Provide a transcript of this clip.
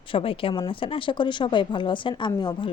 সবাই কেমন আছেন? আশা করি সবাই ভালো আছেন, আমিও ভালো।